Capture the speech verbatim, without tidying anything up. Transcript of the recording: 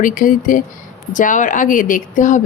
পরীক্ষা দিতে যাওয়ার আগে দেখতে হবে।